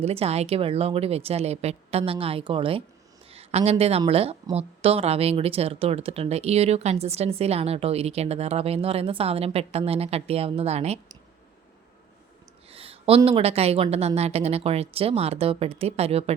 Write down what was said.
ചായക്ക് വെള്ളവും കൂടി വെച്ചാലേ പെട്ടെന്നങ്ങ് ആയിക്കോളേ. അങ്ങനത്തെ നമ്മൾ മൊത്തം റവയും കൂടി ചേർത്ത് കൊടുത്തിട്ടുണ്ട്. ഈ ഒരു കൺസിസ്റ്റൻസിയിലാണ് കേട്ടോ ഇരിക്കേണ്ടത്. റവയെന്ന് പറയുന്ന സാധനം പെട്ടെന്ന് തന്നെ കട്ടിയാവുന്നതാണ്. ഒന്നും കൂടെ കൈ കൊണ്ട് നന്നായിട്ട് ഇങ്ങനെ കുഴച്ച് മാർദ്ദവപ്പെടുത്തി പരുവപ്പെടുത്തി.